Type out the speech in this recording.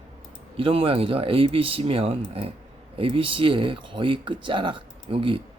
이런 모양이죠. ABC면 ABC의 거의 끝자락 여기.